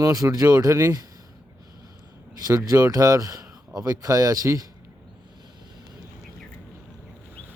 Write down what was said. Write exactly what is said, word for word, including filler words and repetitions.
সূর্য ওঠেনি, সূর্য ওঠার অপেক্ষায় আছি।